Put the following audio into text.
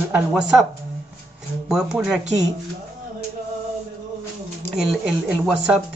WhatsApp. Voy a poner aquí el WhatsApp.